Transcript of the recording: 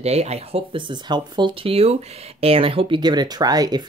Today. I hope this is helpful to you, and I hope you give it a try. If